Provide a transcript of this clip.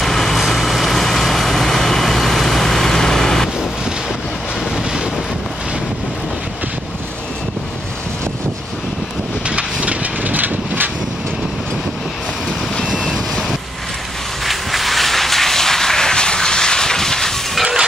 (no speech)